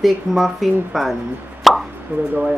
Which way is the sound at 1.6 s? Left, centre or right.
Centre.